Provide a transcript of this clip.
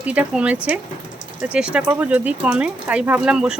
কমেছে, তো চেষ্টা করব যদি কমে, তাই ভাবলাম বসে।